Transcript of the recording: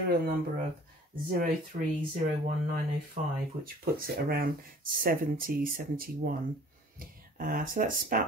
Serial number of 0301905, which puts it around 70, 71. So that's about